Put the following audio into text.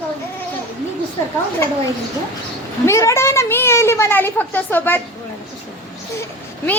मी गुस्सा का रडवायली गं? मी रडवे ना, मी येईल म्हणाली फक्त सोबत. मी.